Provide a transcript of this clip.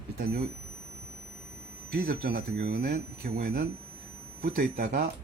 일단 요 비접종 같은 경우에는 붙어 있다가.